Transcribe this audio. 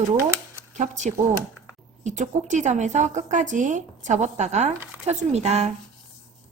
겹치고 이쪽 꼭지점에서 끝까지 접었다가 펴줍니다.